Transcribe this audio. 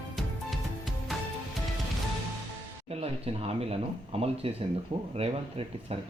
ఎన్నికల్లో ఇచ్చిన హామీలను అమలు చేసేందుకు రేవంత్ రెడ్డి సర్కార్.